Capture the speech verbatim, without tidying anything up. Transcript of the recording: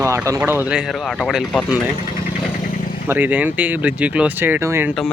ఆటోను కూడా వదిలేశారు, ఆటో కూడా వెళ్ళిపోతుంది. మరి ఇదేంటి బ్రిడ్జి క్లోజ్ చేయడం ఏంటో.